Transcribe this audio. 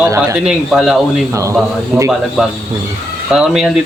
Patining, palaunin, mga bakal, mga balagbag. Karamihan dito.